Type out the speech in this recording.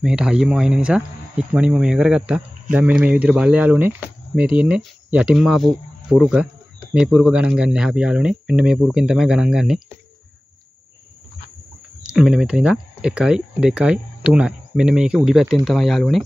මෙහෙට හයියම වහින නිසා ඉක්මනින්ම මේ කරගත්තා. දැන් මෙන්න මේ විදිහට බලලා යාළුවනේ මේ තියෙන්නේ යටින්ම ආපු පුරුක. මේ පුරුක ගණන් ගන්න නැහැ අපි යාළුවනේ. මෙන්න මේ පුරුකෙන් තමයි ගණන් ගන්නෙ. මෙන්න මෙතන ඉඳන් 1 2 3යි. මෙන්න මේකේ උඩි පැත්තෙන් තමයි යාළුවනේ.